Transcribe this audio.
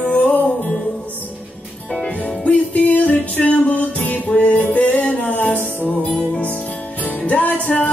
Rolls. We feel it tremble deep within our souls. And I tell